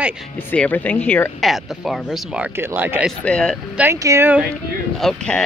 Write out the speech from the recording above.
You see everything here at the farmer's market, like I said. Thank you. Thank you. Okay.